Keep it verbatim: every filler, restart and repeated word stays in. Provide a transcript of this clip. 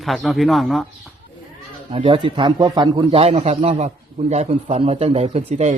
คักเนาะพี่น้องเนาะ อ่าเดี๋ยวสิถามความฝันคุณยายนะครับเนาะว่าคุณยายเพิ่นฝันว่าจังไดเพิ่นสิได้